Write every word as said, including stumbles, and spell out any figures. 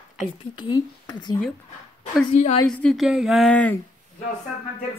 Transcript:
I S D K, kan zie je? Kan zie I S D K, hey. Zo, zet mijn telefoon.